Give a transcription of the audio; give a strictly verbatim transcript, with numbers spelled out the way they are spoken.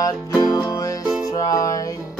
I do is try.